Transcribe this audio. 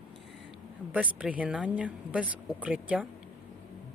Без пригинання, без укриття.